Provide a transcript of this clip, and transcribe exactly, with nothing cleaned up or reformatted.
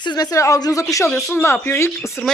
Siz mesela avucunuza kuş alıyorsunuz, ne yapıyor? İlk ısırmaya.